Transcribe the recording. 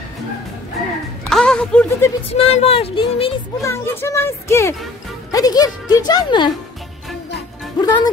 Aa, burada da bir tünel var. Melis buradan geçemez ki. Hadi gir. Girecek mi? Buradan da.